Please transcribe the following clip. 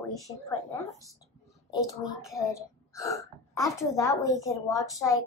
We should put next is we could, after that we could watch like.